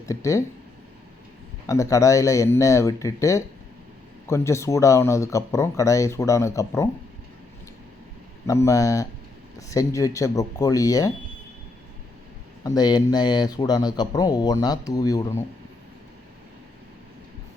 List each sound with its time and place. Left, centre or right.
0.0 s speech: centre
1.6 s speech: centre
8.4 s speech: centre
12.6 s speech: centre